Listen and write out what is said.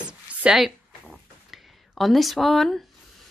So on this one,